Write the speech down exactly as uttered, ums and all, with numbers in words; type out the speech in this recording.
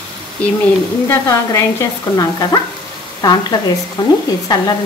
ఈ మీ ఇందాక గ్రైండ్ చేసుకున్నాం కదా, దాంట్లో వేసుకొని ఈ చల్లరి.